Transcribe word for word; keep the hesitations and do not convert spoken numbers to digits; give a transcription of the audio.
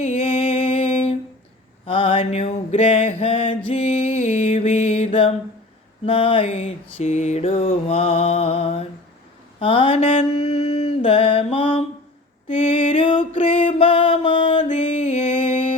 അനുഗ്രഹ ജീവിതം നയിച്ചിടുവാൻ ആനന്ദമാം തിരുകൃപ മതിയേ.